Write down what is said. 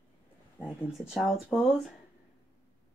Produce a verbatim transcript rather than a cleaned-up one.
Back into child's pose.